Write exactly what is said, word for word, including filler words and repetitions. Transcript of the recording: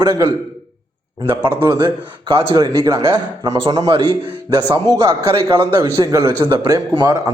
நிமிடங்கள் இந்த படத்துல வந்து காட்சிகளை நீக்கிறாங்க. நம்ம சொன்ன மாதிரி இந்த சமூக அக்கறை கலந்த விஷயங்கள் வச்சிருந்த பிரேம்குமார்.